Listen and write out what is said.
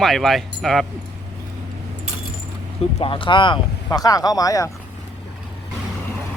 ม่ไปนะครับ คือฝาข้างเข้ามาอย่าง